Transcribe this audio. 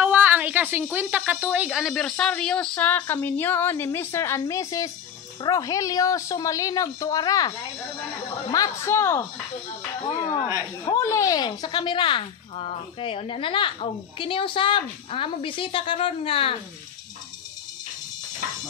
Ang ika-50 katuig anibersaryo sa kaminyoon ni Mr. and Mrs. Rogelio Sumalinog Tuara. Matso. Oh, huli sa kamera. Okay, una na na. Og kini usab ang among bisita karon nga.